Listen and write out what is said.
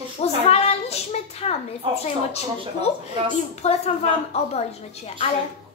Pozwalaliśmy tamy w poprzednim odcinku i polecam wam obejrzeć je, ale.